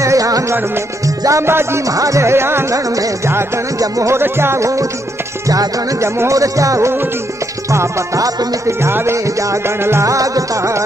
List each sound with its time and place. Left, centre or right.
0.0 s music: right
1.4 s speech: right
1.9 s music: right
3.8 s music: right
4.2 s speech: right
5.5 s music: right
6.0 s music: right